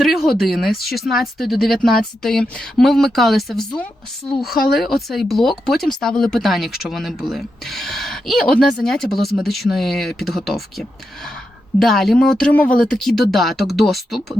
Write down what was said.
3 години з 16 до 19 ми вмикалися в Zoom, слухали оцей блок, потім ставили питання, якщо вони були. І одне заняття було з медичної підготовки. Далі ми отримували такий додаток, доступ.